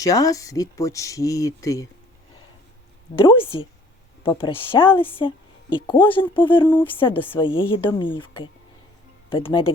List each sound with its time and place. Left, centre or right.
0.0 s speech: centre
3.2 s a woman's voice: left